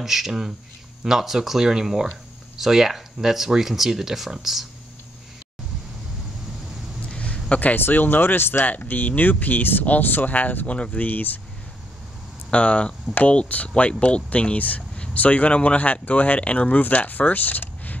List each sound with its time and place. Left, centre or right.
0.0 s speech: centre
7.1 s a sound: left
7.4 s a man's voice: left
7.7 s speech: left
8.6 s speech: left
12.4 s speech: left